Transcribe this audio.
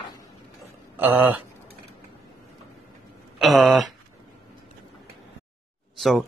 So,